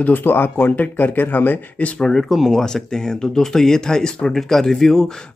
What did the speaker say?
तो दोस्तों आप कांटेक्ट कर कर हमें इस प्रोडक्ट को मंगवा सकते हैं। तो दोस्तों ये था इस प्रोडक्ट का रिव्यू।